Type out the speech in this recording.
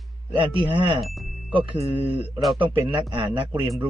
และอันที่ 5 ก็คือเราต้องเป็นนักอ่านนักเรียนรู้